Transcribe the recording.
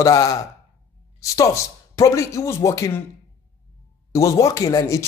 Other stuffs. Probably he was working and he.